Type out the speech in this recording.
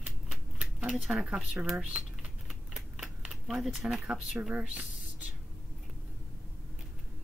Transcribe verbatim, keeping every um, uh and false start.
Why the Ten of Cups reversed? Why the Ten of Cups reversed?